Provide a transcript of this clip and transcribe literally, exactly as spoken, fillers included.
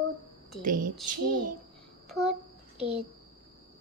Did Chip put it?